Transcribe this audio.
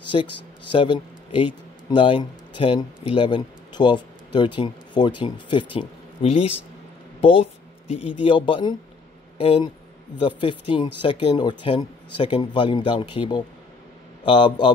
6, 7, 8, 9, 10, 11, 12, 13, 14, 15. Release both the EDL button and the 15-second or 10-second volume down cable,